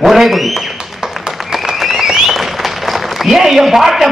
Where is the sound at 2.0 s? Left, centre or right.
Centre.